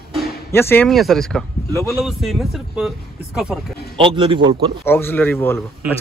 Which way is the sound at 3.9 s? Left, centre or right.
Right.